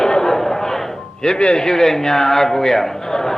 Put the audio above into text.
ဖြစ်ပျက်ရှုတဲ့ဉာဏ်အားကိုးရမလား။